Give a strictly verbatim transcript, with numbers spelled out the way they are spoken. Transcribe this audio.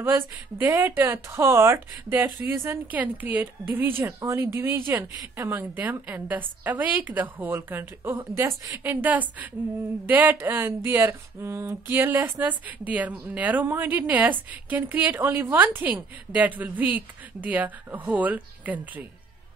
Was that uh, thought, that reason can create division, only division among them, and thus awake the whole country. Oh, thus and thus that uh, their um, carelessness, their narrow-mindedness can create only one thing that will weak their whole country.